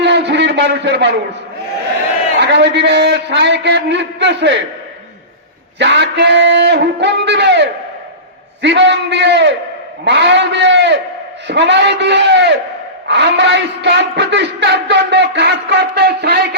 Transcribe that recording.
কল্যাণছড়ির মানুষের মানুষ। আগামী দিনে শায়েখের নির্দেশে যাকে হুকুম দিবে, জীবন দিয়ে, মাল দিয়ে, সময় দিয়ে আমরা ইসলাম প্রতিষ্ঠার জন্য কাজ করতে শায়েখের।